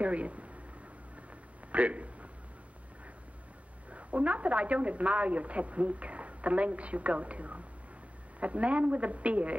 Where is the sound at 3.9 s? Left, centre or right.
Right.